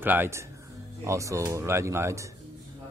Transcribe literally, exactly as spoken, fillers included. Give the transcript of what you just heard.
Light, also riding light.